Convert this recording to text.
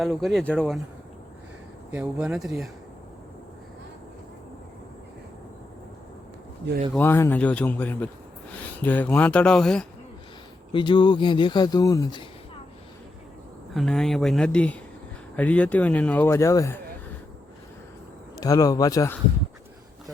ચાલુ કરીએ ચડવાનું, ક્યાં ઊભા નથી રહ્યા. જો એક વાં હે ને, જો ઝૂમ કરીને બધું, જો એક વાં તળાવ છે, બીજું ક્યાંય દેખાતું નથી. અને અહીંયા ભાઈ નદી હરી જતી હોય ને એનો અવાજ આવે. ચાલો પાછા.